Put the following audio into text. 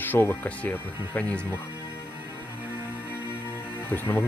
Дешевых кассетных механизмах. То есть на